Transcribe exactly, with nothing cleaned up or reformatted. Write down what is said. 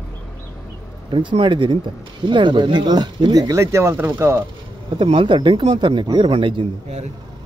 Drinks ಮಾಡಿದ್ದೀರಿ ಅಂತ ಇಲ್ಲ ಹೇಳ್ಬೋದು. ಇಲ್ಲ. ಮತ್ತೆ ಮಲ್ತಾರ ಡ್ರಿಂಕ್ ಮಲ್ತಾರೆ ನಿಕ್ಲು ಏರ್ ಬಣ್ಣ ಇಜ್ಜಿಂದು.